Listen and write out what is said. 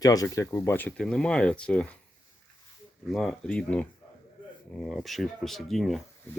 Тяжок, як ви бачите, немає. Це на рідну обшивку сидіння.